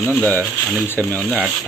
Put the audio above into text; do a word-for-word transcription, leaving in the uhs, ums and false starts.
வந்து அந்த அணில் சேமியா வந்து ஆட்.